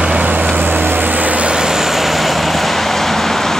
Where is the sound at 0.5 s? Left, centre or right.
Right.